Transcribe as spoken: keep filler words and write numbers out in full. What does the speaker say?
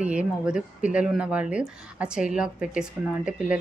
ఏమవ్వదు. పిల్లలు ఉన్న వాళ్ళు ఆ చైల్డ్ లాక్ పెట్టేసుకున్నాం అంటే పిల్లలు.